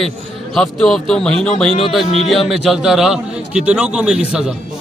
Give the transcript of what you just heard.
हफ्तों हफ्तों, महीनों महीनों तक मीडिया में चलता रहा, कितनों को मिली सज़ा।